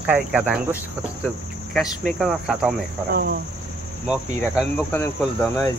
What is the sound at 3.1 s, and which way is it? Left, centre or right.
Cricket, right.